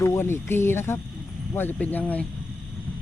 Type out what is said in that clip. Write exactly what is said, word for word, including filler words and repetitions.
ดูกันอีกทีนะครับ ว่าจะเป็นยังไง